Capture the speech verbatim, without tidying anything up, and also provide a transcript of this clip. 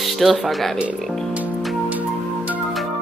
Stuff I got in it.